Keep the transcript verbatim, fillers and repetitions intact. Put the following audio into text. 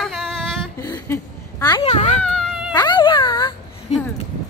Hiya. Hiya. Hiya.